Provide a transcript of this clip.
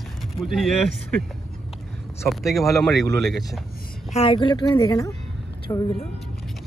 বলছি ইয়েস। সব থেকে ভালো আমার এগুলো লেগেছে। হ্যাঁ, এগুলো একটুখানি দেখে নাও ছবিগুলো।